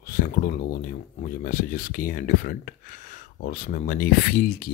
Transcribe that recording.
सैकड़ों लोगों ने मुझे मैसेजेस किए हैं डिफरेंट, और उसमें मनी फील की।